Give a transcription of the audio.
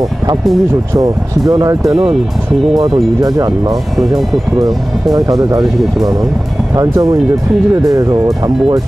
바꾸기 좋죠. 기변할 때는 중고가 더 유리하지 않나 그런 생각도 들어요. 생각이 다들 다르시겠지만은 단점은 이제 품질에 대해서 담보할 수